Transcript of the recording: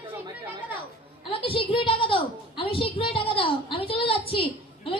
আমাকে শীঘ্রই টাকা দাও, আমি শীঘ্রই টাকা দাও, আমি চলে যাচ্ছি। আমি।